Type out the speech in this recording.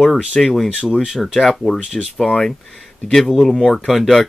Water or saline solution or tap water is just fine to give a little more conductivity.